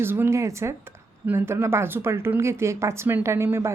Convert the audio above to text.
शिजवून घ्यायचे आहेत. नंतर ना बाजू पलटून घेते. एक 5 मिनिटांनी मी.